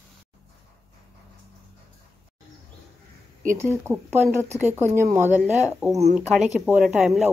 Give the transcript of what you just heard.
இது குக் பண்ணுறதுக்கு கொஞ்சம் முதல்ல கடைக்கு போகிற டைமில்.